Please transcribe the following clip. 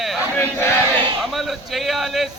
అమలు చేయాలి.